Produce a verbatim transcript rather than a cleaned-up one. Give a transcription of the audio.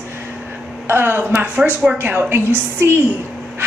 Of my first workout, and you see